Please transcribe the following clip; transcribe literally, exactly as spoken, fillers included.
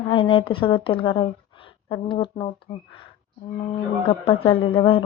आहे नाही ते सगळं तेल करायचं, कारण निघत नव्हतं. मग गप्पा चाललेल्या बाहेर.